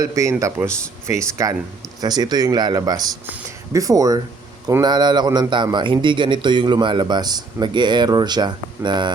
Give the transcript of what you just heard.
PIN, tapos face scan. Tapos ito yung lalabas. Before, kung naalala ko ng tama, hindi ganito yung lumalabas. Nag-e-error siya na.